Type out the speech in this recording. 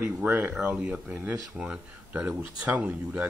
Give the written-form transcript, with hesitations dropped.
Read earlier up in this one that it was telling you that.